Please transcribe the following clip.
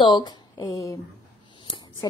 Dog.